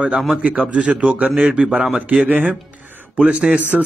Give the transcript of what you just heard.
अहमद के कब्जे से 2 ग्रेनेड भी बरामद किए गए हैं। पुलिस ने इस।